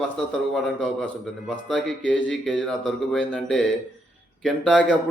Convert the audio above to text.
బస్తా తరుగుపడడానికి అవకాశం ఉంటుంది. బస్తాకి కేజీ, కేజీన్నర తరుగుపోయిందంటే కింటాకి అప్పుడు.